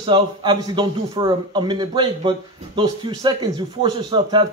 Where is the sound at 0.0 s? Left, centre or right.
Centre.